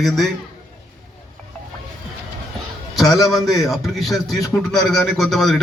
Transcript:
జరిగింది. చాలా మంది అప్లికేషన్స్ తీసుకుంటున్నారు, కానీ కొంతమంది.